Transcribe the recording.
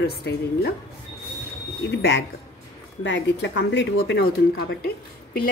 వస్తాయి దీనిలో. ఇది బ్యాగ్ ఇట్లా కంప్లీట్ ఓపెన్ అవుతుంది కాబట్టి పిల్లలు.